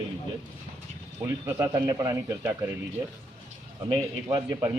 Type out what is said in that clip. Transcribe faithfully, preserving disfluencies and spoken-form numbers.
છે. પોલીસ પ્રશાસનને પણ આની ચર્ચા કરેલી છે. અમે એકવાર જે પરમિશન.